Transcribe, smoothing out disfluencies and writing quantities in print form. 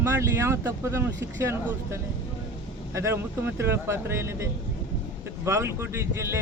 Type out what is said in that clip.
ಮಾಡಲಿ, ಯಾವ ತಪ್ಪದನ್ನು ಶಿಕ್ಷೆ ಅನುಭವಿಸ್ತಾನೆ. ಅದರ ಮುಖ್ಯಮಂತ್ರಿಗಳ ಪಾತ್ರ ಏನಿದೆ? ಇವತ್ತು ಬಾಗಲಕೋಟೆ ಜಿಲ್ಲೆ.